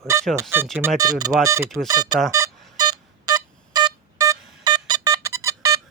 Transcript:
Ось сантиметрів 20 висота.